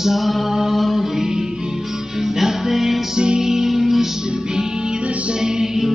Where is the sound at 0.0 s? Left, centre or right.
Centre.